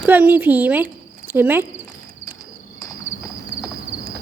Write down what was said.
เพื่อนมีผีไหม เห็นไหม